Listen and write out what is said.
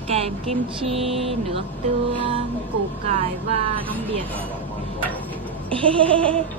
Kèm kim chi, nước tương, củ cải và rong biển.